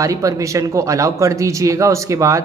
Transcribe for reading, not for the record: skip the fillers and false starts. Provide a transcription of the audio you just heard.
सारी परमिशन को अलाउ कर दीजिएगा। उसके बाद।